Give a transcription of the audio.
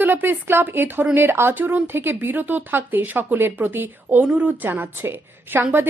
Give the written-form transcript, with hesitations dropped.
Press club এ ধরনের আচরণ থেকে বিরত থাকতে সকলের প্রতি অনুরোধ জানাচ্ছে। সাংবাদিক।